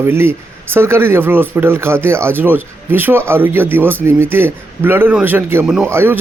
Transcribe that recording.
આવેલી સરકારી referral hospital ખાતે આજરોજ વિશ્વ આરોગ્ય દિવસ નિમિત્તે બ્લડ ડોનેશન કેમ્પનું આયોજન.